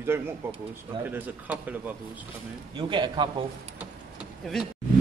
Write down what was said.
You don't want bubbles? No. Okay, there's a couple of bubbles coming. You'll get a couple. If it's